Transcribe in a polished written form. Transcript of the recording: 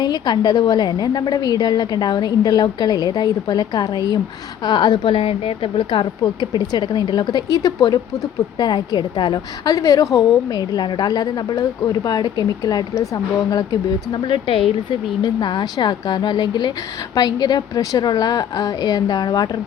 കണ്ടതുപോലെ തന്നെ നമ്മുടെ വീടുകളിലൊക്കെ ഉണ്ടാകുന്ന ഇന്റർലോക്കുകളിലെ ഇതാ ഇതുപോലെ കറയും അതുപോലെ തന്നെ നമ്മൾ കറുപ്പും ഒക്കെ പിടിച്ചെടുക്കുന്ന ഇന്റർലോക്ക് ഇതുപോലെ പുതു പുത്തനാക്കി എടുത്താലോ. അത് വെറും ഹോം മെയ്ഡിലാണ് കേട്ടോ. അല്ലാതെ നമ്മൾ ഒരുപാട് കെമിക്കലായിട്ടുള്ള സംഭവങ്ങളൊക്കെ ഉപയോഗിച്ച് നമ്മുടെ ടൈൽസ് വീണ്ടും നാശമാക്കാനോ അല്ലെങ്കിൽ ഭയങ്കര പ്രഷറുള്ള എന്താണ് വാട്ടർ.